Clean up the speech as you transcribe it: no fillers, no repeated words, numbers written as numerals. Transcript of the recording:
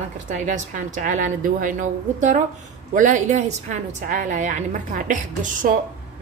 Kartaa Ilaah subxaana watacaalana dawaha inoogugu daro. Walaa Ilaahay subxaana watacaala, yacni markaa dhex gasho.